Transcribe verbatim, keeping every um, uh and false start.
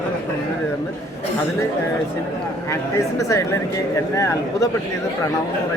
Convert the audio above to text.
ചെയ്തിട്ടുണ്ട്. അതിൽ ആക്ടേഴ്സിന്റെ സൈഡിൽ എനിക്ക് എന്നെ അത്ഭുതപ്പെടുത്തിയത് പ്രണവ് എന്ന് പറയുന്ന.